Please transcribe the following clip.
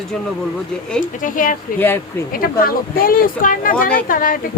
জন্য বলবো যে এই এটা hair cream. Hair cream. এটা ভালো, তেল ইউজ করেন না যারা, তারা এটা।